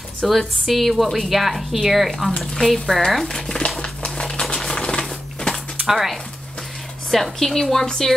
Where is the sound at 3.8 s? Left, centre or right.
Left.